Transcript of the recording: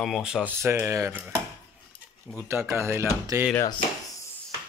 Vamos a hacer butacas delanteras.